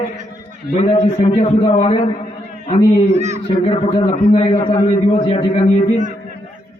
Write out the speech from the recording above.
बैलाची संख्या सुद्धा वाढेल आणि शंकरपटाला पुन्हा एकदा चांगले दिवस या ठिकाणी येतील.